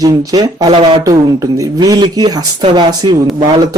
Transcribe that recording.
పూజించే అలవాటు ఉంటుంది. వీళ్ళకి హస్తవాసి వాళ్ళతో.